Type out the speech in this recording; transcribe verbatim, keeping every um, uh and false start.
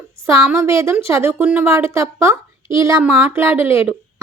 సామవేదం చదువుకున్నవాడు తప్ప ఇలా మాట్లాడలేడు.